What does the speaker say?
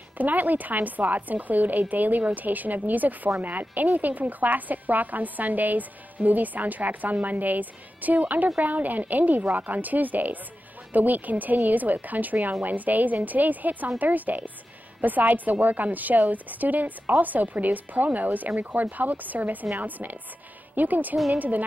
The nightly time slots include a daily rotation of music format, anything from classic rock on Sundays, movie soundtracks on Mondays, to underground and indie rock on Tuesdays. The week continues with country on Wednesdays and today's hits on Thursdays. Besides the work on the shows, students also produce promos and record public service announcements. You can tune into the